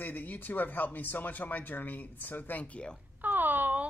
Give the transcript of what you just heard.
Say that you two have helped me so much on my journey, so thank you. Oh.